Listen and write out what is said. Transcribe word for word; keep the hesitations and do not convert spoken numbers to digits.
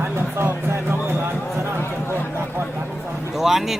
ตัวนี้.